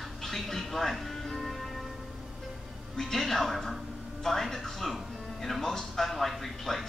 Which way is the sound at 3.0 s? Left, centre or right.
Centre.